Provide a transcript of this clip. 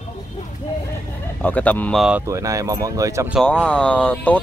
Ở cái tầm tuổi này mà mọi người chăm chó tốt.